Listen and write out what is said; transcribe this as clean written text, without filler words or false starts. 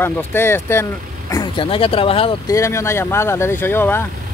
Cuando usted esté que no haya trabajado, tíreme una llamada, le he dicho yo, va.